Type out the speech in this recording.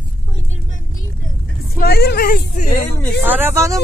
Spiderman değilim. Spiderman'sin. Değil misin? Arabanın.